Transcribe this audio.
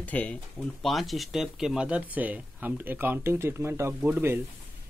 थे, उन 5 स्टेप के मदद से हम accounting treatment of goodwill.